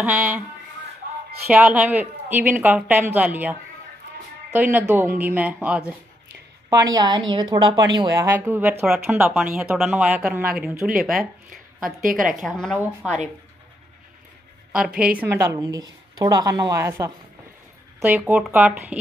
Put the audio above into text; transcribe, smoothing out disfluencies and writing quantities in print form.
हैं, स्याल है, इब इनका टाइम जा लिया, तो इन्हें धोऊंगी मैं आज। पानी आया नहीं है, थोड़ा पानी होया है, क्योंकि थोड़ा ठंडा पानी है, थोड़ा नवाया करन लग रही हूँ चूल्हे पे। आज टेक रखा हमने वो हारे, और फिर इसमें डालूंगी थोड़ा सा नवाया सा। तो ये कोट काट।